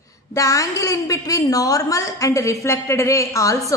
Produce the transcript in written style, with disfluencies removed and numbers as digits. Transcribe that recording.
The angle in between normal and reflected ray also.